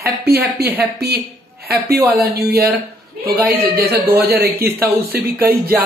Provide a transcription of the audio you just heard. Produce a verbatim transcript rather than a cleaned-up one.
Happy happy happy happy वाला new year. तो guys जैसे दो हज़ार इक्कीस था उससे भी कई ज्यादा।